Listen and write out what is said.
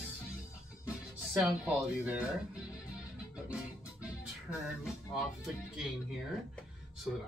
Sound quality there. Let me turn off the gain here so that